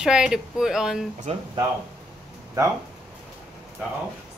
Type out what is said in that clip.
Try to put on. Awesome. Down. Down. Down.